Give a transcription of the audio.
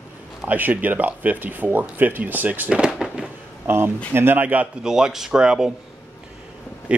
I should get about 54, 50 to 60. And then I got the deluxe Scrabble. If